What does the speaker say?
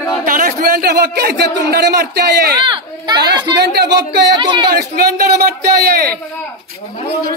তারা স্টুডেন্টের পক্ষে আইছে, তোমরারে মারতে আয়ে। তারা স্টুডেন্টের পক্ষে আয়ে, তোমরা স্টুডেন্টরে মারতে আয়ে।